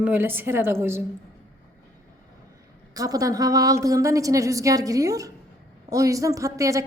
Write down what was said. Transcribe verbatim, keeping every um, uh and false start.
Böyle serada gözüm. Kapıdan hava aldığından içine rüzgar giriyor. O yüzden patlayacak.